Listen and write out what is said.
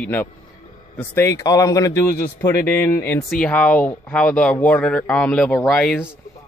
Heating up. The steak, all I'm gonna do is just put it in and see how the water level rise.